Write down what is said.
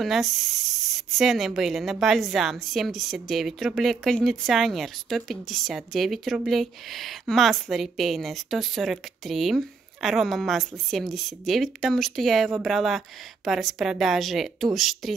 У нас цены были на бальзам 79 рублей, кондиционер 159 рублей, масло репейное 143, арома масла 79, потому что я его брала по распродаже, тушь